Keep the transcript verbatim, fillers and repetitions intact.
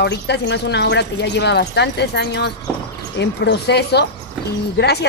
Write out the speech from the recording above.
Ahorita, sino es una obra que ya lleva bastantes años en proceso y gracias.